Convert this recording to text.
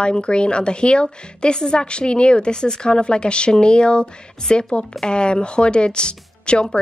Lime green on the heel. This is actually new. This is kind of like a chenille zip up hooded jumper.